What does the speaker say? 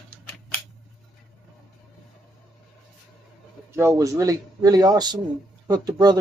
Joe was really, really awesome. Hooked the brother.